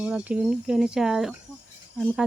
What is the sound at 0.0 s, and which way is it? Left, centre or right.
Speech, centre.